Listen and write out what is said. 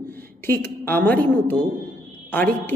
ঠিক আমারই মতো আরেকটি।